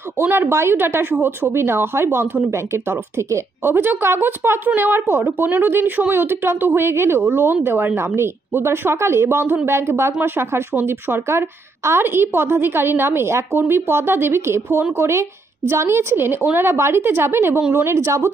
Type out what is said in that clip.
ওনার biodata সহ ছবি নেওয়া হয় বন্ধন ব্যাংকের তরফ থেকে। অভিযোগ, কাগজপত্র নেওয়ার পর 15 দিন সময় অতিক্রান্ত হয়ে গেলেও লোন দেওয়ার নাম নেই। বুধবার সকালে বন্ধন ব্যাংক বাগমা শাখার সন্দীপ সরকার আর ই পদাধিকারী নামে এক কর্মী পদ্মা দেবীকে ফোন করে জানিয়েছিলেন ওনারা বাড়িতে যাবেন এবং লোনের যাবতীয়।